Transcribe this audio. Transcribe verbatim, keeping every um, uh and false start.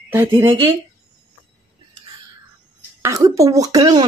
Dadine iki aku pewegel.